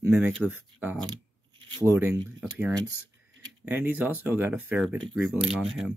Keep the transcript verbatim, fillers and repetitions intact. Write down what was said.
mimic the um, floating appearance. And he's also got a fair bit of greebling on him.